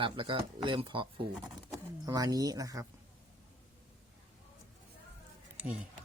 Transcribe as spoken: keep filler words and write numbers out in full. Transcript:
ครับแล้วก็เริ่มเพาะปลูก ประมาณนี้นะครับ นี่